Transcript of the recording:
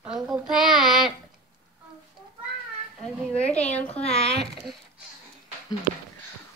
Uncle Pat. Happy birthday, Uncle Pat.